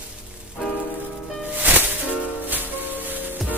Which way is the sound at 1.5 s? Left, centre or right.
Right.